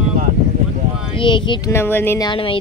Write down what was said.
ये kit number 99।